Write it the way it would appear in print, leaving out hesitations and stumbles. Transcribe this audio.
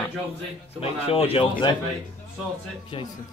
Make sure, Jonesy. Sort it. Jason.